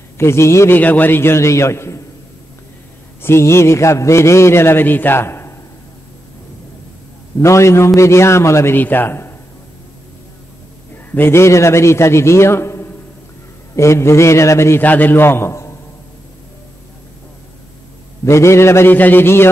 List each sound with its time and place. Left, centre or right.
0.2 s a man's voice: left
0.7 s a man's voice: left
3.2 s a man's voice: left
7.3 s a man's voice: left
8.7 s a man's voice: left
11.1 s a man's voice: left
13.7 s a sound: left
14.8 s a man's voice: left
18.2 s a man's voice: left